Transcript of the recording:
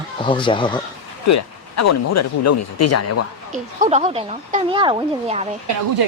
ဟုတ်ဆရာဟုတ်ဟုတ်။ တွေ့လားအဲ့ကောင်နေမဟုတ်တာတခုလုံနေဆိုတေးကြတယ်ကွာ။ အေးဟုတ်တော့ဟုတ်တယ်နော်တန်တရားတော့ဝင်ချင်စရာပဲ။ အခုချိန်။